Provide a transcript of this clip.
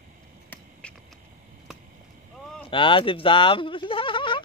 13